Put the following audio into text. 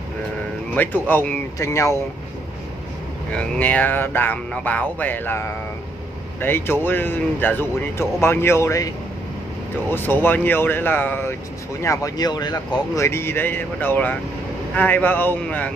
Mấy chục ông tranh nhau. Nghe đàm nó báo về là đấy, chỗ giả dụ như chỗ bao nhiêu đấy, chỗ số bao nhiêu đấy, là số nhà bao nhiêu đấy là có người đi đấy. Bắt đầu là hai ba ông là.